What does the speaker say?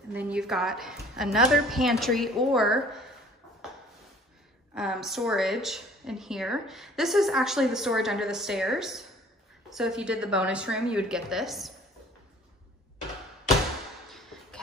And then you've got another pantry or storage in here. This is actually the storage under the stairs. So if you did the bonus room, you would get this.